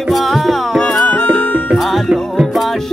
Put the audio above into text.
ভালোবাসা।